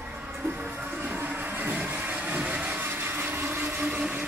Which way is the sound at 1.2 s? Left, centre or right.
Right.